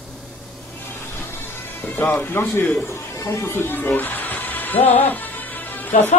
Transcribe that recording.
자, 기랑씨 카운트 서주세요. 자,